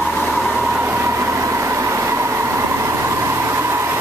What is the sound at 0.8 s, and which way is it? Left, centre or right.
Train, right.